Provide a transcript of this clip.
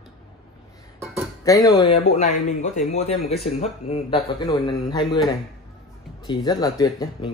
Cái nồi bộ này mình có thể mua thêm một cái sừng hấp đặt vào cái nồi 20 này thì rất là tuyệt nhé. Mình.